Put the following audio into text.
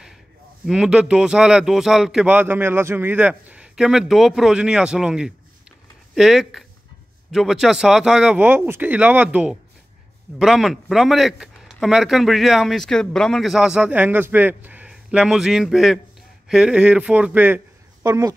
मुद्दत 2 साल है। 2 साल के बाद हमें अल्लाह से उम्मीद है कि हमें 2 प्रोजनी हासिल होंगी। एक जो बच्चा साथ आएगा वो, उसके अलावा 2 ब्राह्मण। ब्राह्मण एक अमेरिकन ब्रीड है। हम इसके ब्राह्मण के साथ साथ एंगस पे, लेमोजीन पे, हेरफोर्ड पे और।